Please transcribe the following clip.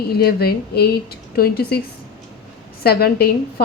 11, 8, 26, 17.